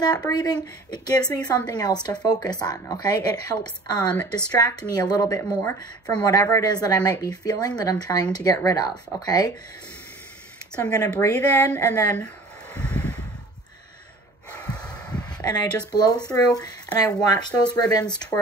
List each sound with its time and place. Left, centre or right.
0.0 s a woman's voice: centre
10.8 s a woman's voice: centre
12.8 s a sound: centre
14.5 s snort: centre
15.2 s a sound: centre
15.9 s a woman's voice: centre